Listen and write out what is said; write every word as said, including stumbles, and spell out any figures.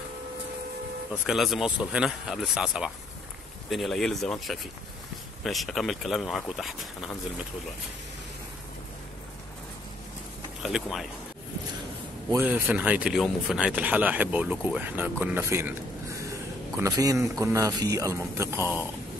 بس كان لازم أوصل هنا قبل الساعة سبعة. الدنيا ليلت زي ما أنتم شايفين. ماشي، هكمل كلامي معاكم تحت، أنا هنزل المترو دلوقتي، خليكم معايا. وفي نهاية اليوم وفي نهاية الحلقة أحب أقول لكم إحنا كنا فين. كنا فين؟ كنا في المنطقة.